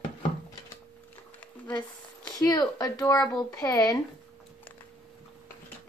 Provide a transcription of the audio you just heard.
This cute, adorable pin.